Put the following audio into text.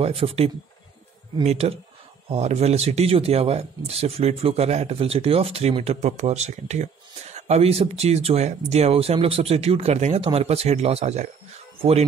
है 50 मीटर और वेलोसिटी जो दिया हुआ है जिससे फ्लूइड फ्लो कर रहा है at velocity of 3 metre per second, ठीक है। अब ये सब चीज़ जो है दिया हुआ है उसे हम लोग सब्स्टिट्यूट कर देंगे तो हमारे पास हेड लॉस आ जाएगा 4।